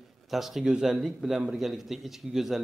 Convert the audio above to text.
Tashqi go'zallik bilan birgalikda ichki go'zallik.